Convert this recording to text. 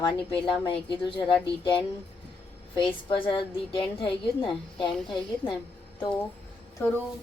આવવાની પહેલાં મેં કીધું જરા ડિટેન, ફેસ પર જરા ડિટેન થઈ ગયું ને, ટેન થઈ ગયું ને, તો થોડું.